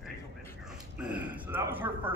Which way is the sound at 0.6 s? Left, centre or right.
Centre.